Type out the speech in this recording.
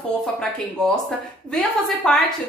Fofa para quem gosta. Venha fazer parte.